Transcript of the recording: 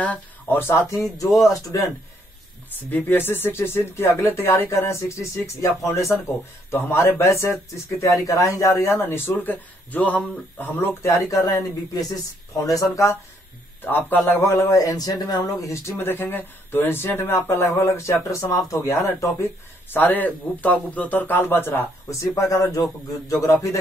और साथ ही जो स्टूडेंट बीपीएससी 66 की अगले तैयारी कर रहे हैं 66 या फाउंडेशन को, तो हमारे बैच से इसकी तैयारी कराई जा रही है ना निःशुल्क। जो हम लोग तैयारी कर रहे हैं बीपीएससी फाउंडेशन का, आपका लगभग लगभग एंशिएंट में हम लोग हिस्ट्री में देखेंगे तो एंशिएंट में आपका लगभग लगभग चैप्टर समाप्त हो गया है ना, टॉपिक सारे गुप्त और गुप्तोत्तर काल बच रहा। उसी प्रकार ज्योग्राफी।